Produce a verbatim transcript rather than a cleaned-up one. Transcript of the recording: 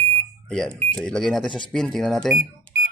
Ayan. So ilagay natin sa spin. Tingnan natin.